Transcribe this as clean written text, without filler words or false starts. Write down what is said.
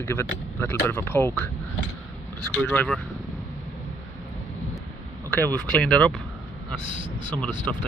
Give it a little bit of a poke with a screwdriver. Okay, we've cleaned that up. That's some of the stuff.